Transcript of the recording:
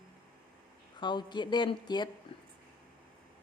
เขาเด่น 7